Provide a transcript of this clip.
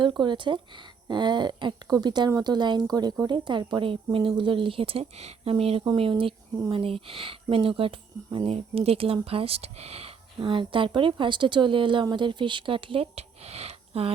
করেছে, এক কবিতার মতো লাইন করে করে তারপরে মেনুগুলো লিখেছে। আমি এরকম ইউনিক মানে মেনু কার্ড মানে দেখলাম ফার্স্ট। আর তারপরে ফার্স্টে চলে এলো আমাদের ফিশ কাটলেট। আর।